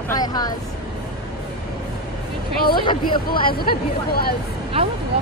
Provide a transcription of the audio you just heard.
It has. Oh, look how beautiful it is. Look how beautiful it is. I would love.